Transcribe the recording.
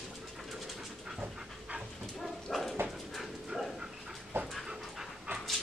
(no speech)